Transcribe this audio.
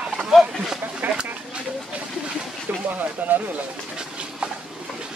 ជុំមកហើយតណារឿងឡើយ។